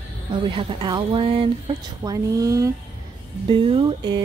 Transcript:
Oh, we have an owl one for 20. Boo.